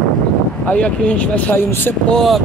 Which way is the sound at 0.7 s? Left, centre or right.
Centre.